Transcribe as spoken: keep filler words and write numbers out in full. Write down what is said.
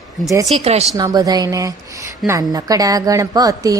જય શ્રી કૃષ્ણ બધાયને. નાનકડા ગણપતિ.